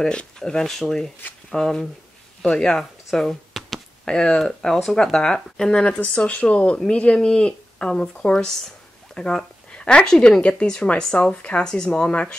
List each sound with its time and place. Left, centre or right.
0.0 s speech: centre
2.8 s a sound: centre
4.0 s speech: centre
5.9 s speech: left; by 10.4 s centre
10.4 s speech: left